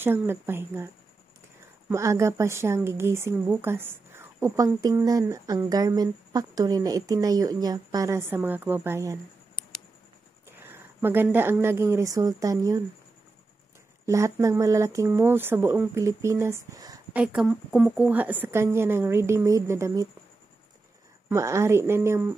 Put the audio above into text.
Siyang nagpahinga. Maaga pa siyang gigising bukas upang tingnan ang garment factory na itinayo niya para sa mga kababayan. Maganda ang naging resulta niyon. Lahat ng malalaking mall sa buong Pilipinas ay kumukuha sa kanya ng ready-made na damit. Maaari na niyang